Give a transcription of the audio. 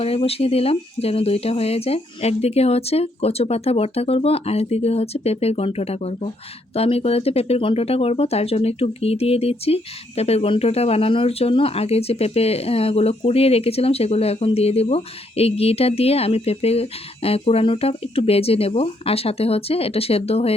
কড়াই বসিয়ে দিলাম যেন দুইটা হয়ে যায়। একদিকে হচ্ছে কচু পাতা ভর্তা করব, আরেকদিকে হচ্ছে পেঁপের ঘন্টটা করব। তো আমি কড়াইতে পেঁপের ঘন্টটা করব, তার জন্য একটু ঘি দিয়ে দিচ্ছি। পেঁপের ঘন্টটা বানানোর জন্য আগে যে পেঁপেগুলো কুড়িয়ে রেখেছিলাম সেগুলো এখন দিয়ে দিব। এই ঘিটা দিয়ে আমি পেঁপে কুড়ানোটা একটু বেজে নেব, আর সাথে হচ্ছে এটা সেদ্ধ হয়ে।